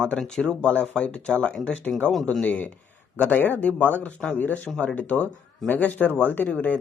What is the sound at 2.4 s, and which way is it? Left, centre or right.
Speech, left.